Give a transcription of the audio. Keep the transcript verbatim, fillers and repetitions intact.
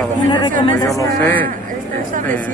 Yo lo sé. Este...